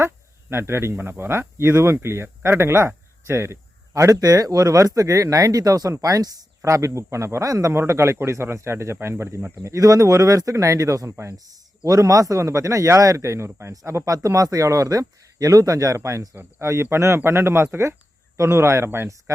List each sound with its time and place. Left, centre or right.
0.5 s speech: right
3.9 s speech: right
7.7 s speech: right
14.1 s speech: right
16.0 s speech: right
16.3 s speech: right